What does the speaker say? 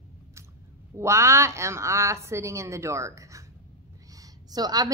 Why am I sitting in the dark? So I've